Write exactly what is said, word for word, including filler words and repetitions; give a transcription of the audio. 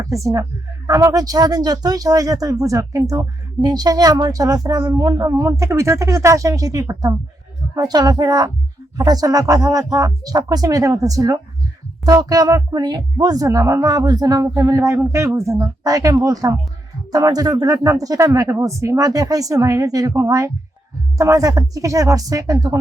পারতেছি না। আমাকে সারাদিন যতই সবাই যতই বুঝাক, কিন্তু দিন শেষে আমার চলাফেরা, আমার মন মন থেকে ভিতর থেকে যেটা আসে আমি সেটাই করতাম। আমার চলাফেরা, হাঁটা চলা, কথাবার্তা সব কিছু মেয়েদের মতো ছিল। তো ওকে আমার মানে বুঝতো না, আমার মা বুঝতো না, আমার ফ্যামিলি ভাই বোন কেউই বুঝতো না। তাদেরকে আমি বলতাম, তোমার যেটা ব্লাড নামতো সেটা আমি মাকে বলছি, মা দেখাইছে মায়ের যে এরকম হয়। তো মা দেখা চিকিৎসা করছে, কিন্তু কোনো।